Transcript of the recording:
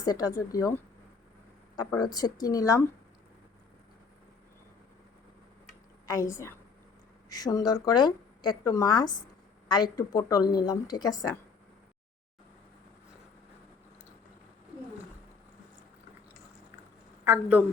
এটা যদিও। তারপর হচ্ছে কি নিলাম, এই যে সুন্দর করে একটু মাছ আর একটু পটল নিলাম, ঠিক আছে। একদম।